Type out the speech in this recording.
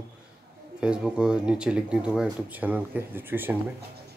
Facebook नीचे लिख दूँगा यूट्यूब चैनल के डिस्क्रिप्शन में।